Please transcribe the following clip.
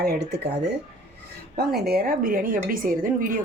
எடுத்துக்காது. வாங்க இந்த எறா பிரியாணி எப்படி செய்கிறதுன்னு வீடியோ.